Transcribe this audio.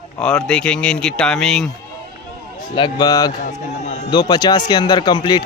और देखेंगे इनकी टाइमिंग लगभग 2:50 के अंदर कंप्लीट।